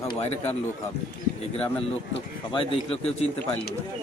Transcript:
বাইরেকার লোক হবে, এই গ্রামের লোক তো সবাই দেখলো, কেউ চিনতে পারলো না।